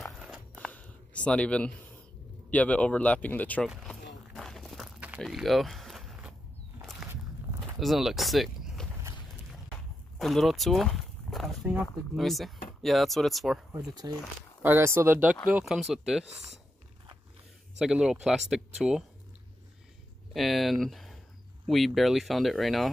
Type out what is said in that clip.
It's not even, you have it overlapping the trunk. There you go. Doesn't it look sick? The little tool. Let me see. Yeah, that's what it's for. Or the tape. Alright guys, so the duckbill comes with this. It's like a little plastic tool. And we barely found it right now.